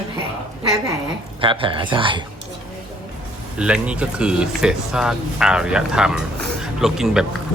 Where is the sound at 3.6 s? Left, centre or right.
Centre.